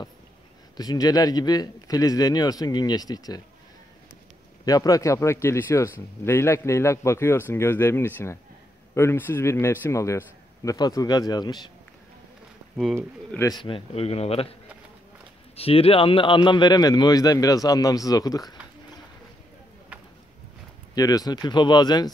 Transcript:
Düşünceler gibi filizleniyorsun gün geçtikçe. Yaprak yaprak gelişiyorsun. Leylak leylak bakıyorsun gözlerimin içine. Ölümsüz bir mevsim alıyorsun. Rıfat Ilgaz yazmış. Bu resme uygun olarak. Şiiri anlam veremedim. O yüzden biraz anlamsız okuduk. Görüyorsunuz. Pipo bazen